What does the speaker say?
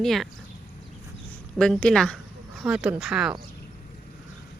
เนี่ย เบิ่งติล่ะ ฮอยต้นพร้าว